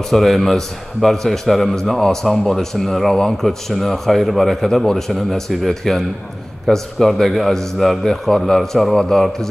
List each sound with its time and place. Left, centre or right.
0.1 s a man's voice: centre